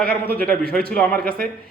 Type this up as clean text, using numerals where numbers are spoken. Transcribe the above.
লাগার মতো যেটা বিষয় ছিল আমার কাছে।